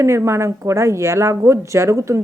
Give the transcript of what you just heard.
నిర్మాణం కూడా ఎలాగో జరుగుతుంది.